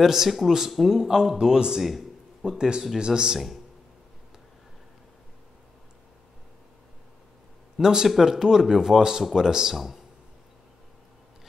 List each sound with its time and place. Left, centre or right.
0.0 s speech: centre
1.8 s speech: centre
2.4 s speech: centre
7.7 s speech: centre